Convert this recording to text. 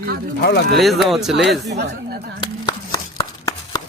ভালো লাগবে। লেজ দেওয়া হচ্ছে, লেজ।